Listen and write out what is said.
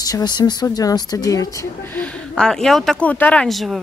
1899. А я вот такой вот оранжевый.